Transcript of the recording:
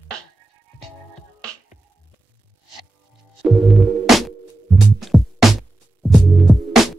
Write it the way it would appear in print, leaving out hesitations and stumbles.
(no speech)